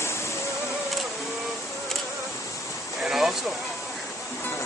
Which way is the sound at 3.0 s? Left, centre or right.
Centre.